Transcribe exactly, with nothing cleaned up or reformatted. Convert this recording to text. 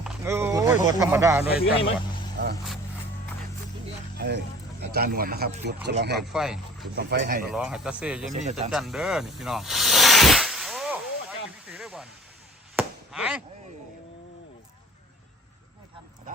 โอ้ยบ่ธรรมดาเลยอาจารย์หนวด ให้อาจารย์หนวดนะครับ จุดฉลองให้ ไฟ จุดบังไฟให้ ฉลองให้ตาเซ่ยายมีตาจันเด้อนี่พี่น้อง โอ้ยสีได้บ่นี่ หาย